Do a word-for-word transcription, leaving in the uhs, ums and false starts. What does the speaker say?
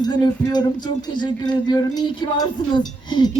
Öpüyorum. Çok teşekkür ediyorum. İyi ki varsınız.